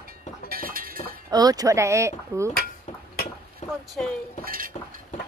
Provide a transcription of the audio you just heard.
Ừ, chuột đấy. Ừ. Con chơi.